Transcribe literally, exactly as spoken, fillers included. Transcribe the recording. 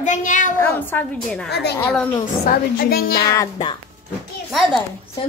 Daniel. Ela não sabe de nada. Ela não sabe de nada. Né, Dani? Você